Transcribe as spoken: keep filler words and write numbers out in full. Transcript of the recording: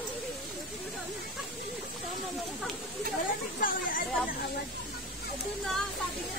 Malamig ba kuya? Doon na, sabi niya.